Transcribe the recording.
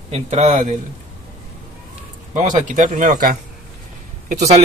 Entrada del... Vamos a quitar primero acá. Esto sale.